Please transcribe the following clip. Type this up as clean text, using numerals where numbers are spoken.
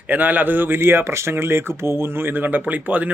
എന്നാൽ അത് വലിയ പ്രശ്നങ്ങളിലേക്ക് പോകുന്നു എന്ന് കണ്ടപ്പോൾ ഇപ്പോൾ അതിന്.